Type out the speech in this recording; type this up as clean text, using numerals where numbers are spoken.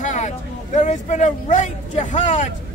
There has been a rape jihad.